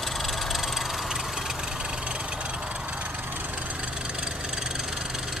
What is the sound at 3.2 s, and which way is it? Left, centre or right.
Vehicle, right.